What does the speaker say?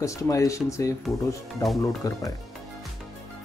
Customization से photos download कर पाए।